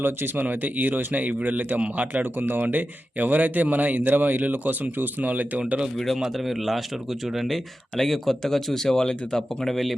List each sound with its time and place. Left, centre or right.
0.0 s speech: right
0.4 s speech: right
2.4 s speech: right
2.6 s speech: right
6.3 s speech: centre
7.4 s speech: centre